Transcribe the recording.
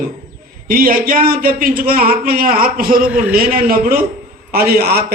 ఈ అజ్ఞానం తెప్పించుకొని ఆత్మస్వరూపం నేనన్నప్పుడు అది ఆ.